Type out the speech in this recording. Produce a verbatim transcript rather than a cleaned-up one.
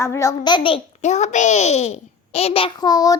ব্লগটা দেখতে হবে। এ দেখো।